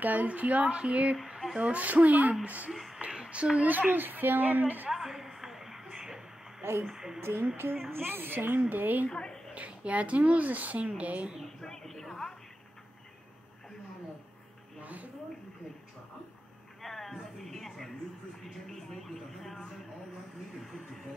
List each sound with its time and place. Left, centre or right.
0.0 s a woman's voice: right
2.7 s speech: centre
3.1 s a sound: right
3.5 s a woman's voice: right
4.8 s music: centre
6.9 s a woman's voice: centre
7.2 s a woman's voice: right
9.1 s a woman's voice: centre
9.5 s speech: right
11.4 s a sound: centre
14.8 s a sound: right
16.8 s a sound: centre